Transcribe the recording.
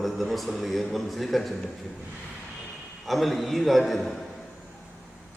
ಧರ್ಮಸ್ಥಳದಲ್ಲಿ ಒಂದು silicon championship. ಆಮೇಲೆ ಈ ರಾಜ್ಯದ.